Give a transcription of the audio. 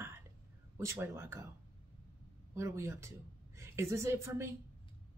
Which way do I go? What are we up to? Is this it for me?